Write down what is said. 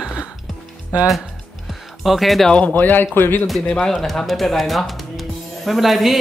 นะ โอเคเดี๋ยวผมขออนุญาตคุยกับพี่ตุนตินในบ้านก่อนนะครับไม่เป็นไรเนาะ ไม่เป็นไรพี่